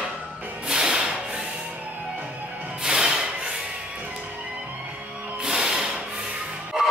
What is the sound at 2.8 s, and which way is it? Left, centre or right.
Music, centre.